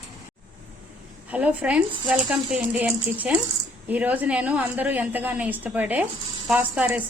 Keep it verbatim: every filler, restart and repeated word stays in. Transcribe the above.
Hello friends, welcome to Indian Kitchen. ఈరోజు నేను అందరూ ఎంతగానో ఇష్టపడే పాస్తా రెసిపీ.